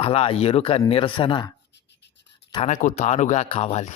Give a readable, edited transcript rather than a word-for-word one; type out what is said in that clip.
అలా ఎరుక నిరసన తనకు తానుగా కావాలి.